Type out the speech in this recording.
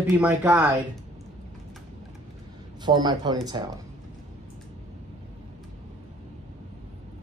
Be my guide for my ponytail.